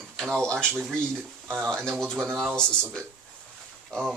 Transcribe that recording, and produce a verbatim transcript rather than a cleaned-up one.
And I'll actually read, uh, and then we'll do an analysis of it. Um,